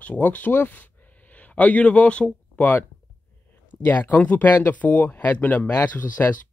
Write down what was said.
Works with Universal, but yeah, Kung Fu Panda 4 has been a massive success.